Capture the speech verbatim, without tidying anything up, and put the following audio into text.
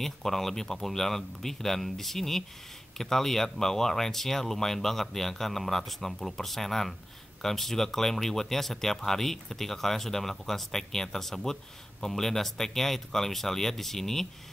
Kurang lebih empat puluh miliaran lebih, dan di sini kita lihat bahwa range-nya lumayan banget di angka enam ratus enam puluh persenan. Kalian bisa juga klaim rewardnya setiap hari ketika kalian sudah melakukan stake-nya tersebut. Pembelian dan stake-nya itu kalian bisa lihat di sini.